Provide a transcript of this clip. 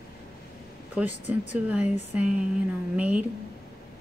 Pushed into, I say, you know, made.